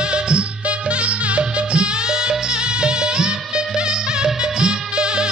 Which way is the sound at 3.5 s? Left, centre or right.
Centre.